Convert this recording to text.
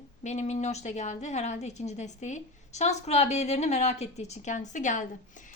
Benim minnoş da geldi. Herhalde ikinci desteği. Şans kurabiyelerini merak ettiği için kendisi geldi.